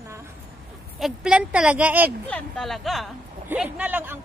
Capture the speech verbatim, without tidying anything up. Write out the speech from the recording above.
Eggplant talaga, egg. Eggplant talaga. Egg na lang ang